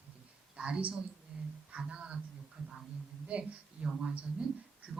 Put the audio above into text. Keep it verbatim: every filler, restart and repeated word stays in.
되게 날이 서 있는 반항아 같은 역할 많이 했는데 이 영화에서는 그거.